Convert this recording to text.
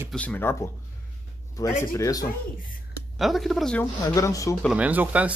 De Pilsen melhor, pô. Por esse preço. Ela é daqui do Brasil, é Rio Grande do Sul. Pelo menos é o que tá.